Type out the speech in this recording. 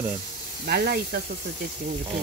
말라 있었을 때 지금 이렇게.